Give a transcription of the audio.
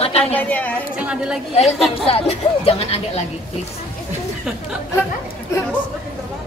Jangan ada lagi ya. Jangan ada lagi, please.